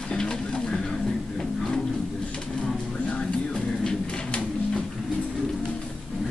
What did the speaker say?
An open window. And I think that out of this promise But not you. Failure of the promise to come through,